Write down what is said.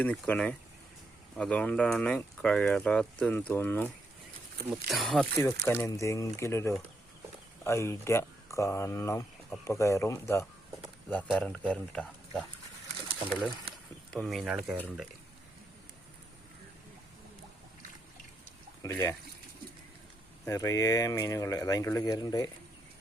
നിൽക്കണേ, അതുകൊണ്ടാണ് കയറാത്തെന്ന് തോന്നുന്നു. മുത്താത്തി വെക്കാൻ എന്തെങ്കിലും ഒരു ഐഡിയ കാണണം. അപ്പോൾ കയറും. ഇതാ ഇതാ കയറുണ്ട് കയറുണ്ട്. ഇതാ കണ്ടോളൂ, ഇപ്പം മീനുകൾ കയറുണ്ട്. കണ്ടില്ലേ, നിറയെ മീനുകൾ അതതിന്റെ ഉള്ളിൽ കയറുന്നുണ്ട്.